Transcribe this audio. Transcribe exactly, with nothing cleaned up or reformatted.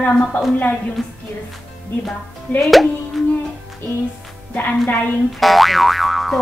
Mapaunlad yung skills, di ba? Learning is the undying process. So,